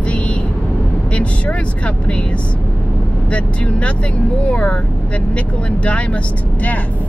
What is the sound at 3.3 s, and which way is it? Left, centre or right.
Speech, left.